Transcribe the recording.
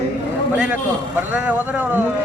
ಬರೀಬೇಕು. ಬರದೇ ಹೋದರೆ ಅವರು.